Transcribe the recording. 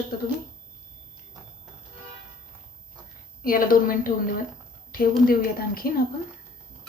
शकता तुम्ही. याला 2 मिनिट ठेवून देऊयात आणखीन आपण.